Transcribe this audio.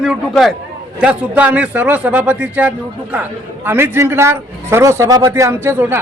निवडणुका आहेत त्या सुद्धा आम्ही सर्व सभापतीच्या निवडणुका आम्हीच जिंकणार, सर्व सभापती आमचेच होणार.